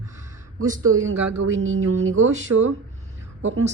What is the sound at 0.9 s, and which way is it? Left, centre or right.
Speech, right.